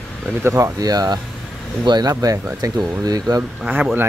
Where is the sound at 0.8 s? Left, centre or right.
Right.